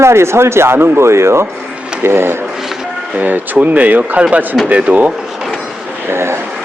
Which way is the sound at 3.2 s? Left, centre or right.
Right.